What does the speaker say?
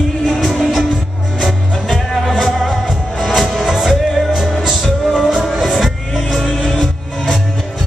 I never felt so free.